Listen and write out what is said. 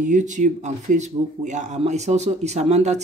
YouTube and Facebook. We are it's Amanda.